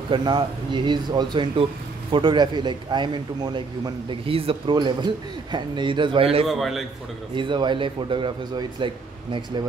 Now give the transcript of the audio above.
Karna, he is also into photography. Like I am into more like human, like he's the pro level and he does wildlife. I do a wildlife photography. He's a wildlife photographer, so it's like next level.